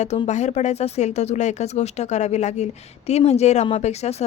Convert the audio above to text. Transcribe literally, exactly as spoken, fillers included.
यातून बाहेर पडायचं असेल तर तुला एकच गोष्ट करावी लागेल, ती म्हणजे रमापेक्षा.